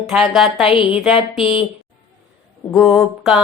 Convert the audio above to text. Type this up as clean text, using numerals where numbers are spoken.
कण्ठगतैरपि।